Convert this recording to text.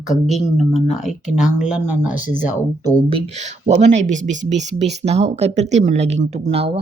Kaging naman na ay kinahanglan na na siya og tubig. Wa man ay bis bis bis bis na ho kay perti man laging tugnawa.